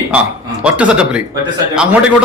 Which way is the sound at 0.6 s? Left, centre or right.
Centre.